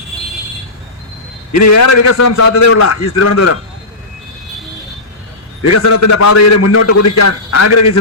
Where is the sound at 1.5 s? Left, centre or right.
Left.